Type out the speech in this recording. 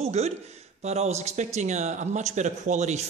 All good, but I was expecting a much better quality.